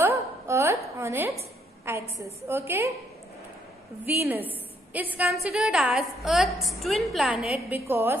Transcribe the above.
Earth on its axis. Okay. Venus is considered as Earth's twin planet because